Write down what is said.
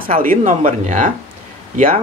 Salin nomornya yang